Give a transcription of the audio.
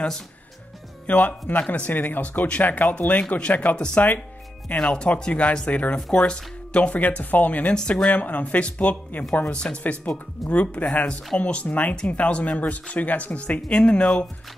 Us. You know what? I'm not going to say anything else. Go check out the link, go check out the site, and I'll talk to you guys later. And of course, don't forget to follow me on Instagram and on Facebook, the Emporium of Scents Facebook group that has almost 19,000 members, so you guys can stay in the know.